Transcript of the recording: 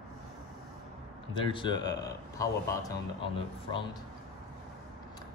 There's a power button on the front.